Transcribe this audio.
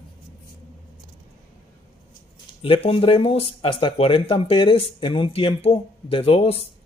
Le pondremos hasta 40 amperes en un tiempo de 2,